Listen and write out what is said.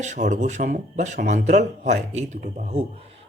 সর্বসম বা সমান্তরাল হয় এই দুটো বাহু।